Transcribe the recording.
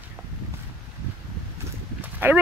I